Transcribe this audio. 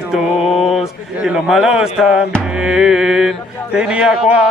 Y los malos también. Tenía.